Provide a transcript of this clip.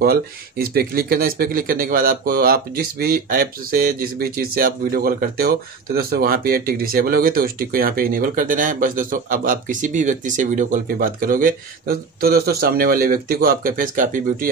Call, इस पर click करना है। इस पर क्लिक करने के बाद आपको आप जिस भी ऐप से जिस भी चीज़ से आप वीडियो कॉल करते हो तो दोस्तों वहाँ पे ये टिक डिसेबल हो गई, तो उस टिक को यहाँ पे इनेबल कर देना है। बस दोस्तों अब आप किसी भी व्यक्ति से वीडियो कॉल पे बात करोगे तो दोस्तों सामने वाले व्यक्ति को आपका फेस काफ़ी ब्यूटी।